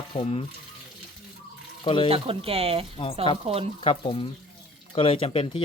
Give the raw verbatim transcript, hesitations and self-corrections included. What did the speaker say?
ผม ก็เลย จากคนแก่ อ๋อครับ สองคน ครับผมก็เลยจำเป็นที่